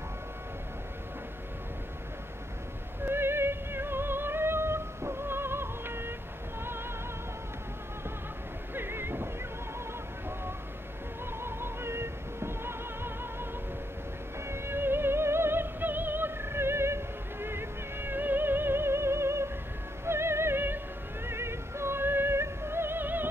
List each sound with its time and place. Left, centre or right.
3.1 s music: right
8.7 s music: right
11.4 s music: right
14.5 s music: right